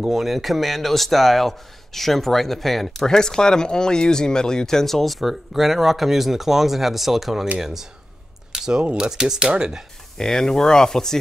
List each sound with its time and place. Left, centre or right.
0.0 s speech: centre
8.5 s a sound: centre
8.9 s speech: centre
10.1 s speech: centre